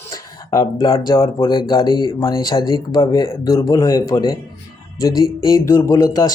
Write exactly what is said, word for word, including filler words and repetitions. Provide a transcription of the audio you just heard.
Blood যাওয়ার পরে গাড়ি মানে শারীরিকভাবে দুর্বল হয়ে পড়ে। যদি এই দুর্বলতা।